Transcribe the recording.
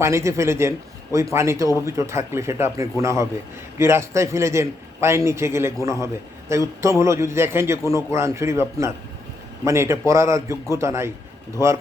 পানিতে ফেলে দেন, ওই পানিতে অপবিত্র থাকলে সেটা আপনার গুনাহ হবে। যদি রাস্তায় ফেলে দেন, পায়ের নিচে গেলে গুনাহ হবে। তাই উত্তম হলো যদি দেখেন যে কোনো কোরআন শরীফ আপনার মানে এটা পড়ার আর যোগ্যতা নাই, ধোয়ার।